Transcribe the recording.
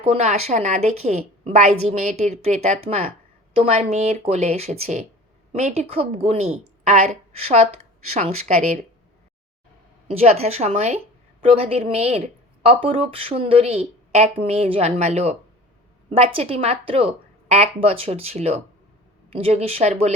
কোনো আশা না দেখে বাইজি মেয়েটির প্রেতাত্মা তোমার মেয়ের কোলে এসেছে। মেয়েটি খুব গুণী আর সৎ সংস্কারের। যথাসময়ে প্রভাদির মেয়ের অপরূপ সুন্দরী এক মেয়ে জন্মালো। বাচ্চাটি মাত্র 1 বছর ছিল। যোগীশ্বর বলে।